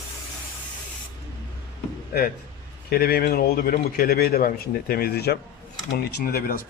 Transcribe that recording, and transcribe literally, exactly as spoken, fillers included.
Evet. Kelebeğimizin olduğu bölüm, bu kelebeği de ben şimdi temizleyeceğim. Bunun içinde de biraz